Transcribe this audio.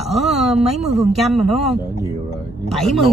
Đỡ mấy mươi phần trăm rồi đúng không? Đỡ nhiều rồi. 70.